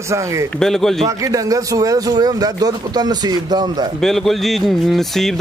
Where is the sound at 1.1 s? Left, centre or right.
Right.